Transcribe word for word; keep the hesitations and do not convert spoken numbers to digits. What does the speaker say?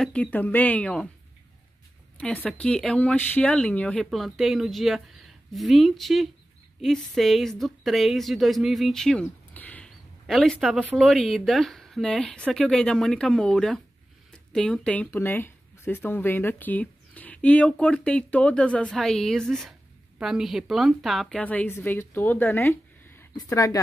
Aqui também, ó, essa aqui é uma chialinha. Eu replantei no dia vinte e seis de três de dois mil e vinte e um. Ela estava florida, né? Isso aqui eu ganhei da Mônica Moura. Tem um tempo, né? Vocês estão vendo aqui. E eu cortei todas as raízes pra me replantar, porque as raízes veio toda, né? Estragada.